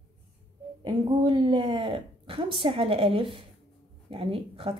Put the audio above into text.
نقول 5 على 1000، يعني خط.